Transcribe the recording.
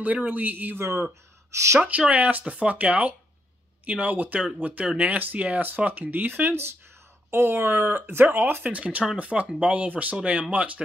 Literally either shut your ass the fuck out, you know, with their nasty ass fucking defense, or their offense can turn the fucking ball over so damn much that